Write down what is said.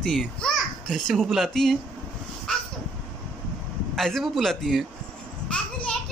हैं। हाँ। कैसे मुंह फुलाती हैं? ऐसे मुंह फुलाती हैं।